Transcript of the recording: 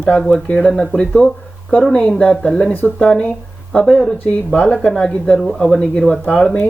ಉಂಟಾಗುವ ಕೇಡನ್ನು ಕುರಿತು ಕರುಣೆಯಿಂದ ತಲ್ಲಣಿಸುತ್ತಾನೆ. ಅಭಯರುಚಿ ಬಾಲಕನಾಗಿದ್ದರೂ ಅವನಿಗಿರುವ ತಾಳ್ಮೆ.